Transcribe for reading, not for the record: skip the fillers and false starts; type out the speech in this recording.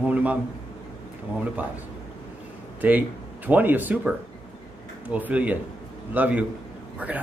Home to Mom. Come home to Pops. Day 20 of Super. We'll fill you in. Love you. Work it out.